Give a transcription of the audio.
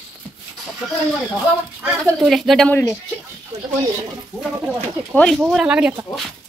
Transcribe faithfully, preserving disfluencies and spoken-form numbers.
ತೂಲೆ ದೊಡ್ಡ ಮೂರುಲೆ ಕೋರಿ ಪೂರ ಲಗಡಿ ಅಪ್ಪ.